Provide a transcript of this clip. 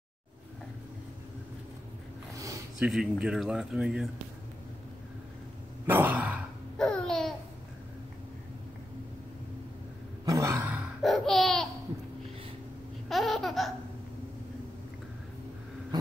See if you can get her laughing again.